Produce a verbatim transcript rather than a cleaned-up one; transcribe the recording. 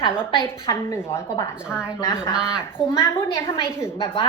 ค่ะลดไปพันหนึ่งร้อยกว่าบาทเลย ใช่ลดเยอะ นะคะ มาก คุ้มมากรุ่นเนี้ยทำไมถึงแบบว่า